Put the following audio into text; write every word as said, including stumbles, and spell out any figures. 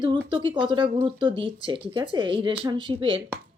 দূরত্বকে কতটা গুরুত্ব দিচ্ছে, ঠিক আছে, এই রিলেশনশিপের।